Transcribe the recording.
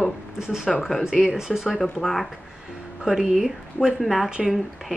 This is so cozy. It's just like a black hoodie with matching pants.